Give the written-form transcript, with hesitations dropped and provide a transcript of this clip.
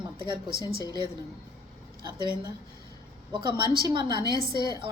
మా అత్తగారు క్వశ్చన్ చేయలేదు నన్ను. అర్థమైందా? ఒక మనిషి మన అనేస్తే.